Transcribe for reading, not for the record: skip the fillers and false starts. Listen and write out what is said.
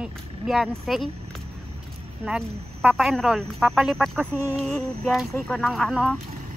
Beyonce. Nagpapa-enroll. Papalipat ko si Beyonce ko ng ano.